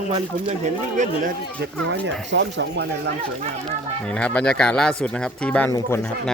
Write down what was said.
วันผมยังเห็นวิ่งเล่นอยู่นะเด็กน้อยเนี่ยซ้อม2 วันเนี่ยรำสวยงามมากนะ นี่นะครับบรรยากาศล่าสุดนะครับที่บ้านลุงพลนะครับ